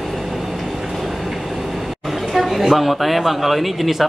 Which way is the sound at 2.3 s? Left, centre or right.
Centre.